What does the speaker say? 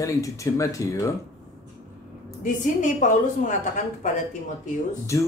Telling to Timothy, Di sini Paulus mengatakan kepada Timotius, do